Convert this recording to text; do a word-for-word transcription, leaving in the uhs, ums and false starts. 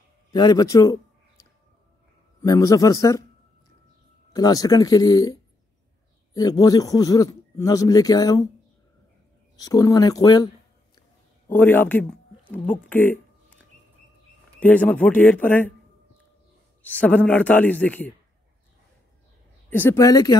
प्यारे बच्चों, मैं मुजफ्फर sir class second के लिए एक बहुत ही खूबसूरत नज़्म लेके आया हूँ। इसको उन्वान है कोयल और ये आपकी बुक के page number forty eight पर है, सफ़े नंबर अड़तालीस। देखिए, इससे पहले कि।